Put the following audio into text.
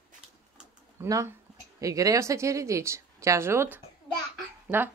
No, e greu să te ridici. Te ajut? Da. Da?